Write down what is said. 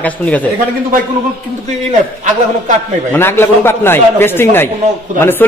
আকাশমণি গাছের। এখানে কিন্তু ভাই কোনো কিন্তু এই না, আগলা কোনো কাঠ নাই ভাই। মানে আগলা কোনো কাঠ নাই, পেস্টিং নাই, মানে।